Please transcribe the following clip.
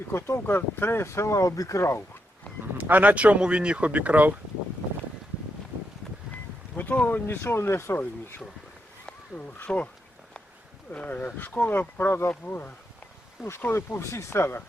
І Котовка три села обікрав. А на чому він їх обікрав? Бо то нічого не стоїть нічого. Що школа, правда, ну, школи по всіх селах.